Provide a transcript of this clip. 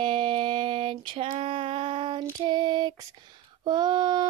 Enchantix.